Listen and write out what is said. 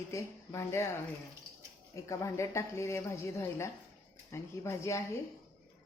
इथे एका भांड्यात टाकलेली आहे भाजी धुवायला आणि ही भाजी आहे.